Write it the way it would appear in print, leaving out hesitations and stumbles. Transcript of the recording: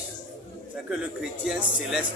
C'est que le chrétien céleste.